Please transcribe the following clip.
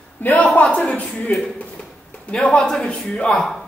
你要画这个区域，你要画这个区域啊。